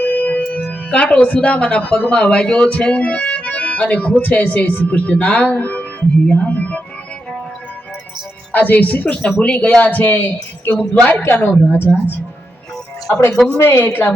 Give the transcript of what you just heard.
કાંટો સુદામાના પગમાં વાગ્યો છે અને ખૂંચે છે શ્રી કૃષ્ણના હૈયામાં. આજે શ્રી કૃષ્ણ ભૂલી ગયા છે કે હું દ્વારકાનો રાજા છું. આપણે ગમે એટલા.